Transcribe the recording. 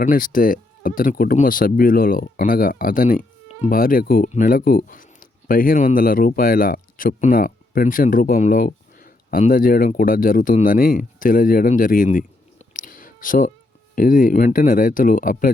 మరణిస్తే అతని కుటుంబ సభ్యులలో అనగా అతని భార్యకు నెలకు 1500 రూపాయల చొప్పున పెన్షన్ రూపంలో అందజేయడం కూడా జరుగుతుందని తెలియజేయడం జరిగింది. సో ఇది వెంటనే రైతులు అప్లై.